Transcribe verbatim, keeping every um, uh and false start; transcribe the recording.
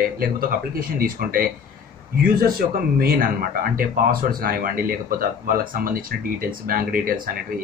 లేకపోతే ఒక అప్లికేషన్ తీసుకుంటే యూజర్స్ యొక్క మెయిన్ అనమాట. అంటే పాస్వర్డ్స్ కానివ్వండి, లేకపోతే వాళ్ళకి సంబంధించిన details, bank details అనేటివి.